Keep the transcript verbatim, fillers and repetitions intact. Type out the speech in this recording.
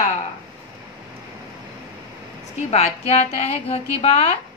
इसके बाद क्या आता है? घ के बाद।